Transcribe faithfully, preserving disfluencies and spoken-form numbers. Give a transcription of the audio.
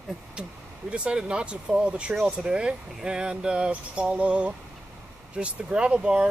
We decided not to follow the trail today and uh, follow just the gravel bar.